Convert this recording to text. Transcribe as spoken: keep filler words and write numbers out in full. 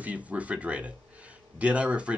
refrigerate it. Did I refrigerate?